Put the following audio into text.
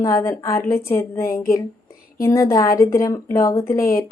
നാഥൻ അരുളിച്ചെയ്തത് എങ്കിൽ ഇന്ന് ദാരിദ്ര്യം ലോകത്തിലെ.